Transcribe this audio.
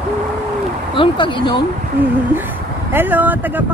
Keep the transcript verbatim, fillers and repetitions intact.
Ang pag-inom? Mm. Hello, taga.